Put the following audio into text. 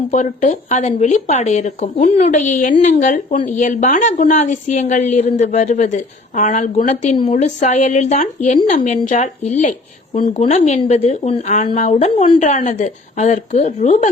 பொருட்டு அதன் வெளிப்பாடு இருக்கும். உன்னுடைய எண்ணங்கள் உன் இயல்பான குணாதிசயங்களில் இருந்து வருவது. ஆனால் குணத்தின் முழு சாயலில்தான் எண்ணம் என்றால் இல்லை. உன் குணம் என்பது உன் ஆன்மாவுடன் ஒன்றானது. அதற்கு ரூப.